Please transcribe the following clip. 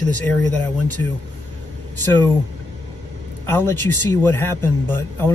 To this area that I went to. So I'll let you see what happened, but I want